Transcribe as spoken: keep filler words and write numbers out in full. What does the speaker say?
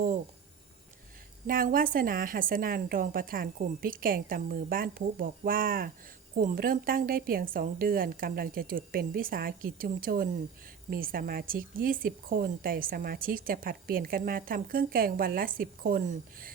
ก นางวาสนาหัสนันท์รองประธานกลุ่มพริกแกงตำมือบ้านพุบอกว่า กลุ่มเริ่มตั้งได้เพียง สอง เดือนกำลังจะจดเป็นวิสาหกิจชุมชน มีสมาชิก ยี่สิบ คน แต่สมาชิกจะผลัดเปลี่ยนกันมาทำเครื่องแกงวันละ สิบ คน